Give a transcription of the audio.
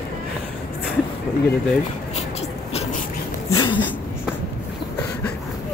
What are you gonna do?